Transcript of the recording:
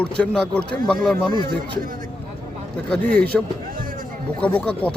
করছেন না করছেন বাংলার মানুষ দেখছে। তা কাজেই এইসব বোকা বোকা কথা।